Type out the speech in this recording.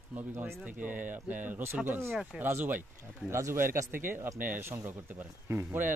নবীগঞ্জ থেকে আপনি রসুলগঞ্জ রাজু ভাইয়ের কাছ থেকে আপনি সংগ্রহ করতে পারেন। পরে।